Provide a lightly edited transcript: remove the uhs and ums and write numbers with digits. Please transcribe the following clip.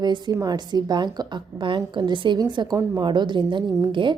KYC ಮಾಡಿಸಿ bank ಅಂದರೆ savings account ಮಾಡೋದ್ರಿಂದ ನಿಮಗೆ.